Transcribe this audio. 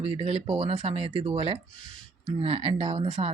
വീടുകളിൽ പോകുന്ന സമയത്ത് ഇതുപോലെ ഉണ്ടാവുന്ന.